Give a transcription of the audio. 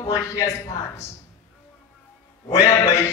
Conscious part whereby.